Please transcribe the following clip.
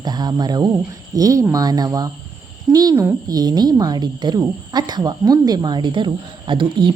ಮರವು, ಏ ಮಾನವ, ನೀನು ಏನೇ ಮಾಡಿದ್ದರೂ ಅಥವಾ ಮುಂದೆ ಮಾಡಿದರೂ ಅದು ಈ.